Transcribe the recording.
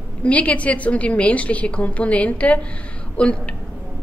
Mir geht's jetzt um die menschliche Komponente und